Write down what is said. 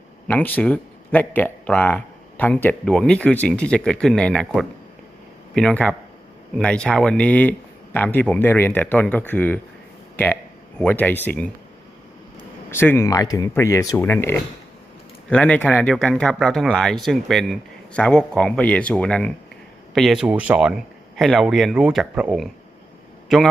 หนังสือและแกะตราทั้ง7ดวงนี่คือสิ่งที่จะเกิดขึ้นในอนาคต พี่น้องครับในเช้าวันนี้ตามที่ผมได้เรียนแต่ต้นก็คือแกะหัวใจสิง ซึ่งหมายถึงพระเยซูนั่นเอง และในขณะเดียวกันครับเราทั้งหลายซึ่งเป็นสาวกของพระเยซูนั้น พระเยซูสอนให้เราเรียนรู้จากพระองค์ จง